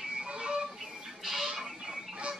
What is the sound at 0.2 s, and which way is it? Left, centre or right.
Vehicle, right.